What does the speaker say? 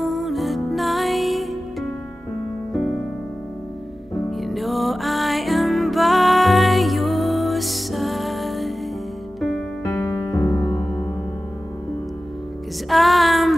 At night, you know I am by your side, 'cause I'm